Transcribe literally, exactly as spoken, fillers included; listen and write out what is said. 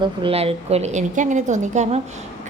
Full അഴുക്കോല്. എനിക്കങ്ങനെ തോന്നി. കാരണം.